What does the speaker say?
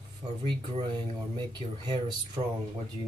For regrowing or make your hair strong, what you